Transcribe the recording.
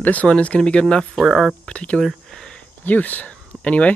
This one is going to be good enough for our particular use. Anyway.